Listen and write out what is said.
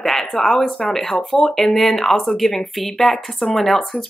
That. So I always found it helpful. And then also giving feedback to someone else who's